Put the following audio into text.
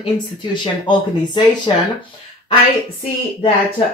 Institution, organization. I see that.